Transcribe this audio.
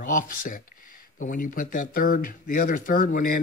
Offset. But when you put the other third one in,